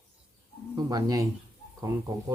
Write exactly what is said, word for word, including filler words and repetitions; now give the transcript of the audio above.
โรงพยาบาลใหญ่ของของโค